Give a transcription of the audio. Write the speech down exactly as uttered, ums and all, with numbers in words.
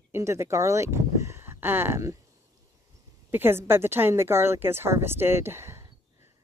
into the garlic, um, because by the time the garlic is harvested,